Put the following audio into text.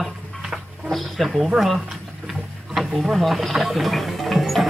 Step over hook, step over hook, step over.